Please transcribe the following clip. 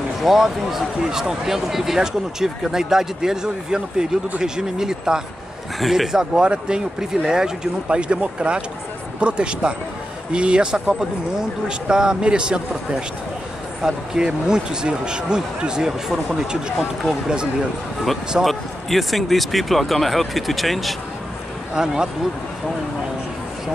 Jovens e que estão tendo um privilégio que eu não tive, porque na idade deles eu vivia no período do regime militar. E eles agora têm o privilégio de, num país democrático, protestar. E essa Copa do Mundo está merecendo protesto, sabe? Porque muitos erros foram cometidos contra o povo brasileiro. But you think these people are going to help you to change? Ah, não há dúvida. São